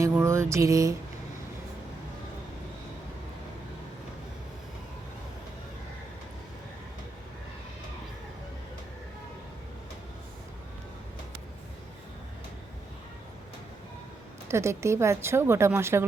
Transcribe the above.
গুঁড়ো, জিরে। তো দেখতেই পাচ্ছ গোটা মশলাগুলো।